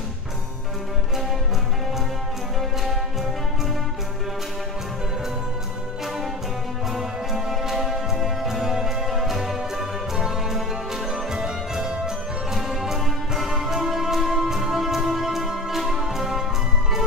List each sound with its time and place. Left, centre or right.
6.9 s music: centre
12.5 s music: centre